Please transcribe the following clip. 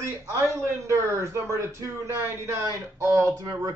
The Islanders, number to 299, Ultimate Rookie.